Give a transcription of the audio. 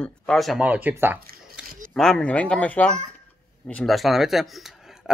Pa še malo čipsa. Mama, ne vem, kam je šla. Mislim, da je šla na WC.